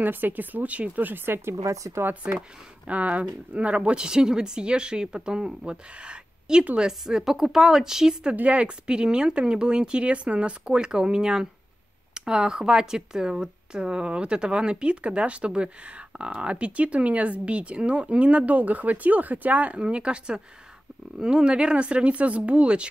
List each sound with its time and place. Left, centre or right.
0.0 s speech: right
1.5 s speech: right
2.3 s a woman's voice: right
8.4 s a woman's voice: right
19.8 s a woman's voice: centre